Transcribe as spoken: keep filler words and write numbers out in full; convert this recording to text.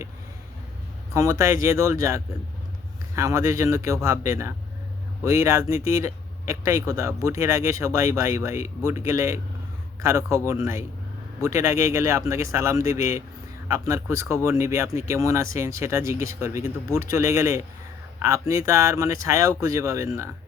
ক্ষমতায় যে দল যাক, আমাদের জন্য কেউ ভাববে না। ওই রাজনীতির একটাই কথা, ভোটের আগে সবাই by by, vote গেলে কারো খবর নাই। ভোটের আগে গেলে আপনাকে সালাম দেবে, আপনার খোঁজখবর নেবে, আপনি কেমন আছেন সেটা জিজ্ঞেস করবে, কিন্তু ভোট চলে গেলে আপনি তার মানে ছায়াও খুঁজে পাবেন না।